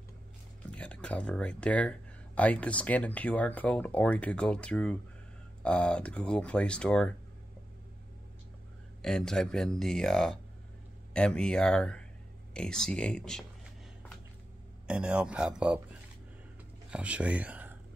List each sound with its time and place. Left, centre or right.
0.7 s speech: centre
9.0 s speech: centre
14.9 s speech: centre
16.9 s speech: centre